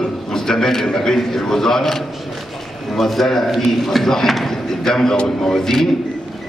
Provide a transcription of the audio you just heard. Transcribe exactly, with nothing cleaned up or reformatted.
مستمر ما بين الوزارة ممثلة في مصلحة الدمغة والموازين.